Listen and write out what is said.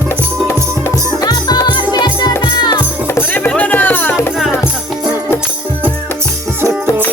না পাওয়ার বেদনা। ওরে বেদনা। ছোট্ট।